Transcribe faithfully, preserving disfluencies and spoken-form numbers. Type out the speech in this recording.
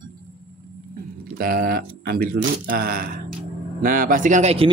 Kita ambil dulu. Ah. Nah, pastikan kayak gini.